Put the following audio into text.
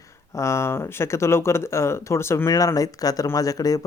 शक्यतो लवकर थोडंसं मिळणार नाहीत, का तर माझ्याकडे.